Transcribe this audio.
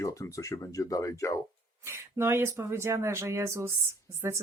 O tym, co się będzie dalej działo. No i jest powiedziane, że Jezus zdecydował.